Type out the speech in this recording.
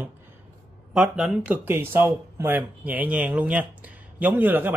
Bass đánh cực kỳ sâu, mềm, nhẹ nhàng luôn nha. Giống như là các bạn.